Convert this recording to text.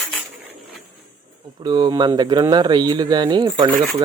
ఇప్పుడు మన దగ్గర ఉన్న రొయ్యలు కానీ పండుగప్పు.